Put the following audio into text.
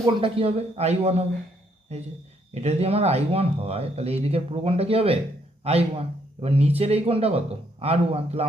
কোণটা কী হবে? I1 হবে। এই যে এটা যদি আমার I1 হয়, তাহলে এই দিকের পুরো কোণটা কী হবে? I1। এবার নিচের এই কোণটা কত? R1। তাহলে।